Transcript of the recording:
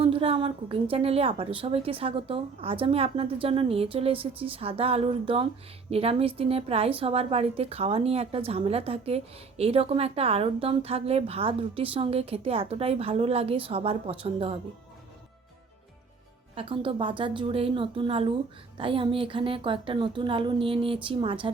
বন্ধুরা, আমার কুকিং চ্যানেলে আবারও সবাইকে স্বাগত। আজ আমি আপনাদের জন্য নিয়ে চলে এসেছি সাদা আলুর দম। নিরামিষ দিনে প্রায় সবার বাড়িতে খাওয়া নিয়ে একটা ঝামেলা থাকে। এই রকম একটা আলুর দম থাকলে ভাত রুটির সঙ্গে খেতে এতটাই ভালো লাগে, সবার পছন্দ হবে। এখন তো বাজার জুড়েই নতুন আলু, তাই আমি এখানে কয়েকটা নতুন আলু নিয়ে নিয়েছি মাঝারি।